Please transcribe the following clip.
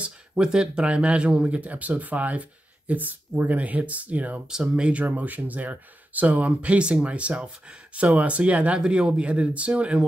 with it, but I imagine when we get to episode 5, we're going to hit, you know, some major emotions there. So I'm pacing myself. So yeah, that video will be edited soon, and we'll